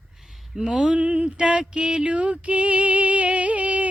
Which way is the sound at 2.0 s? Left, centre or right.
Right.